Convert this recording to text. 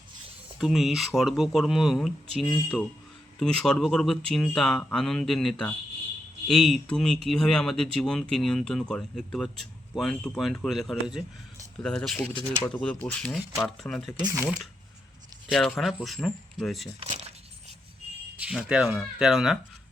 তুমি সর্বকর্ম চিন্তা আনন্দের নেতা। এই তুমি কিভাবে আমাদের জীবনকে নিয়ন্ত্রণ করে। দেখতে পাচ্ছ, point two point করে লেখা রয়েছে। তো দেখা যাক কবিতা থেকে কতগুলো প্রশ্ন। প্রার্থনা থেকে মোট 13খানা প্রশ্ন রয়েছে। না, 13 না, 13 না।